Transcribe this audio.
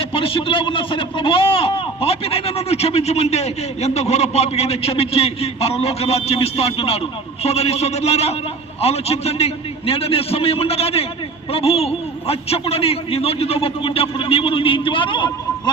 పరిస్థితిలో ఉన్నా సరే ప్రభువా పాపినైనా నన్ను క్షమించమంటే ఎంత ఘోర పాపికైనా క్షమించి పరలోక రాజ్యం ఇస్తా అంటున్నాడు. సోదరి సోదరులారా, ఆలోచించండి. నేడనే సమయం ఉండగానే ప్రభు రక్షకుడని నీ నోటితో ఒప్పుకుంటే అప్పుడు నీవును నీ ఇంటి వారు.